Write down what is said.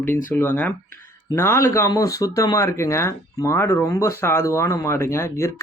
அப்படின்னு சொல்லுவாங்க. 4 காம்பும் சுத்தமாக இருக்குங்க. மாடு ரொம்ப சாதுவான மாடுங்க. கிர்.